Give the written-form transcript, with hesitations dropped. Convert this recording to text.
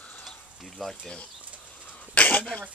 You'd like them. I never.